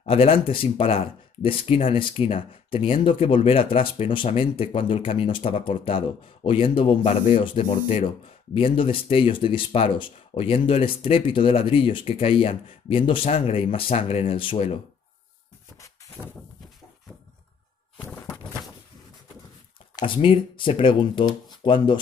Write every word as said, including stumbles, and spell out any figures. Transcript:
Adelante sin parar, de esquina en esquina, teniendo que volver atrás penosamente cuando el camino estaba cortado, oyendo bombardeos de mortero, viendo destellos de disparos, oyendo el estrépito de ladrillos que caían, viendo sangre y más sangre en el suelo. Asmir se preguntó cuando.